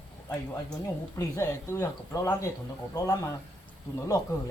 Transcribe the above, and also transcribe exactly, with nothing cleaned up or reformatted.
Ai ai cho nhau hụt lì sẽ tôi học lâu lắm thì thằng nó có lâu lắm mà tụi nó lo cờ.